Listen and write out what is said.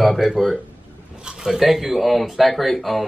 I pay for it. But thank you, Snack Crate.